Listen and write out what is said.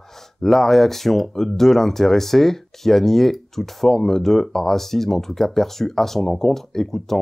La réaction de l'intéressé, qui a nié toute forme de racisme, en tout cas perçu à son encontre.